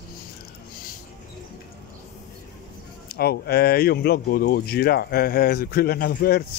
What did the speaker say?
Oh, io un vlog lo devo girare, se quello è andato perso.